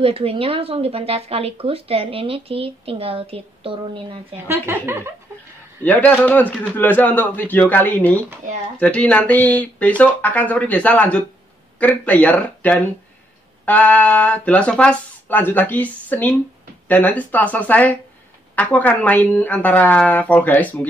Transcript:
Dua-duanya langsung dipencet sekaligus dan ini tinggal diturunin aja. Oke. Ya udah teman-teman, segitu dulu aja untuk video kali ini. Ya. Jadi nanti besok akan seperti biasa lanjut Create Player dan The Last of Us lanjut lagi Senin, dan nanti setelah selesai aku akan main antara Fall Guys mungkin.